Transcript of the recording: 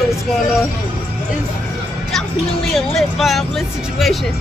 What's going on? It's definitely a lit vibe, lit situation.